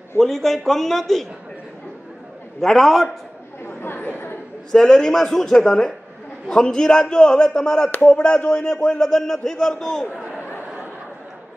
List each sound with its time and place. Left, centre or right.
0.2 s a man's voice: centre
2.6 s a man's voice: centre
3.6 s chatter: left
4.7 s a man's voice: centre